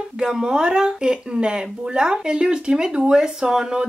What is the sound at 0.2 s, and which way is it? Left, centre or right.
Speech, centre.